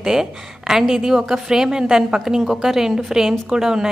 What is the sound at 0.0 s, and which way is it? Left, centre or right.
A woman's voice, centre.